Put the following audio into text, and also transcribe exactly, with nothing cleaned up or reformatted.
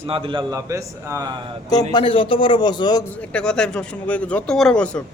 না দিলে আল্লাহ হাফেজ। আহ, কোম্পানি যত বড় বস হোক, একটা কথা আমি সবসময় কই, যত বড় বস হোক।